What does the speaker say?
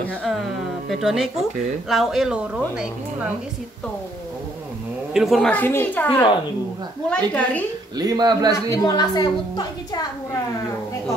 Heeh. Bedone iku lauke loro, nek iku lauke situ. Oh, ngono. Informasi ini piro niku? Mulai dari 15.000. 15.000 tok iki, Cak, murah. Nek.